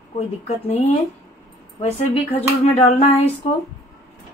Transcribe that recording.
कोई दिक्कत नहीं है। वैसे भी खजूर में डालना है इसको।